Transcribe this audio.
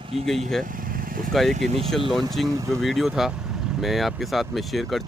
की गई है, उसका एक इनिशियल लॉन्चिंग जो वीडियो था मैं आपके साथ में शेयर कर।